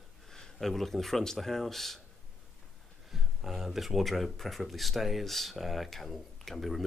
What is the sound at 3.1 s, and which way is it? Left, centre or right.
Speech, centre.